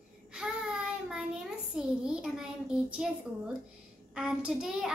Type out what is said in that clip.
Hi, my name is Sadie and I am 8 years old, and today